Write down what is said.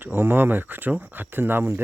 어마어마하게 크죠? 같은 나무인데.